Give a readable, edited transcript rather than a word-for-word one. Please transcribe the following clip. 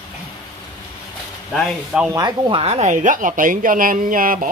Đây, đầu máy cứu hỏa này rất là tiện cho anh em bỏ.